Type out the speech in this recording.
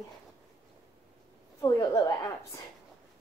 For your lower abs.